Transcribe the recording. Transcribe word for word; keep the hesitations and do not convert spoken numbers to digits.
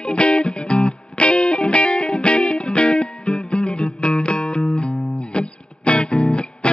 (no speech)